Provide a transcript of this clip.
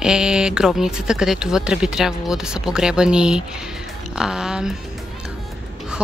Е гробницата, където вътре би трябвало да са погребани.